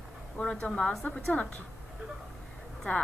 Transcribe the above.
오른쪽 마우스 붙여넣기. 자,